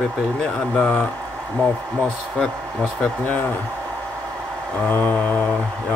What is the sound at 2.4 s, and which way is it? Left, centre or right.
Speech, centre.